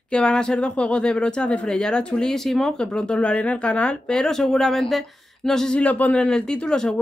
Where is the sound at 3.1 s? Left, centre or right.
Left.